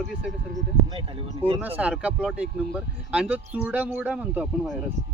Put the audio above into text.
दिसतोय का सर कुठे? नाही, खाली. पूर्ण सारखा प्लॉट एक नंबर. आणि तो चुरडा मुरडा म्हणतो आपण व्हायरस.